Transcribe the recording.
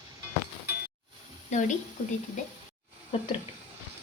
ನೋಡಿ, ಕುದೀತಿದೆ. ಹತ್ರ.